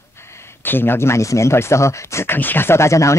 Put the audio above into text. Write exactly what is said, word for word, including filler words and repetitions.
김여기만 있으면 벌써 즉흥시가 쏟아져 나오는.